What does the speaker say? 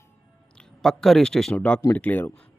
Pakka registration, document clear.